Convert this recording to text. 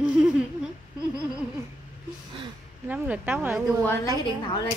Nắm được tóc rồi. Tôi quên lấy cái điện thoại lên.